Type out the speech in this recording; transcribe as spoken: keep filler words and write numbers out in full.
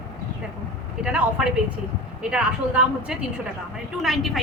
দেখো, এটা না অফারে পেয়েছি। এটার আসল দাম হচ্ছে তিনশো টাকা, মানে two ninety five.